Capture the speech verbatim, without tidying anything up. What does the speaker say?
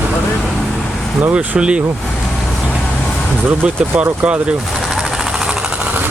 На вищу лігу. Зробити пару кадрів.